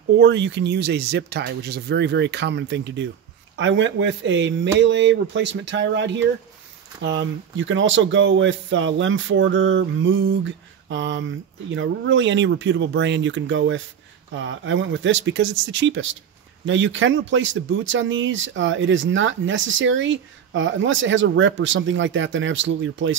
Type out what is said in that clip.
Or you can use a zip tie, which is a very, very common thing to do. I went with a Melee replacement tie rod here. You can also go with Lemforder, Moog, you know, really any reputable brand you can go with. I went with this because it's the cheapest. Now you can replace the boots on these. It is not necessary unless it has a rip or something like that, then absolutely replace.